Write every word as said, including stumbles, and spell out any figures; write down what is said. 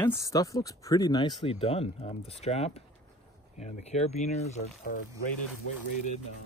And stuff looks pretty nicely done. Um, the strap and the carabiners are, are rated, weight rated. Um,